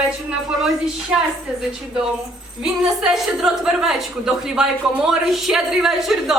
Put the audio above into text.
Вечір на порозі щастя зичить дому. Він несе щедрот вервечку до хліва й комори, щедрий вечір.